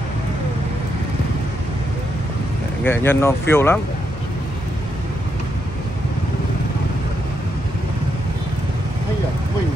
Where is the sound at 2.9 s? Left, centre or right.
Centre.